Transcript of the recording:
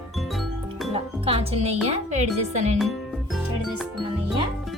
ఇలా కాచిన నెయ్యి వేడి చేస్తానండి. వేడి చేసుకున్న నెయ్యి.